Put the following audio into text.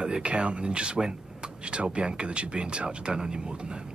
The account and then just went. She told Bianca that she'd be in touch. I don't know any more than that.